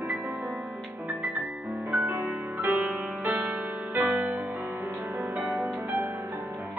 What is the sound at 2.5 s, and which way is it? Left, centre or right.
Music, right.